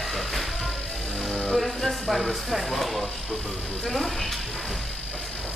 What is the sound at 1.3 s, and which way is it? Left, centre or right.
Speech, left.